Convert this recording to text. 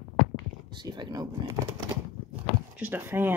Let's see if I can open it. Just a fan.